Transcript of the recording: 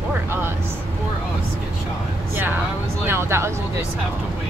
Or us. Or us get shot. Yeah. So I was like, No, that was a good we'll just have to wait.